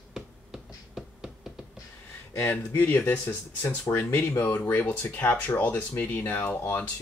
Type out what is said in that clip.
And the beauty of this is since we're in MIDI mode, we're able to capture all this MIDI now onto